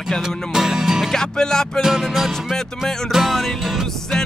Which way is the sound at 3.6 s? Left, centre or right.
Centre.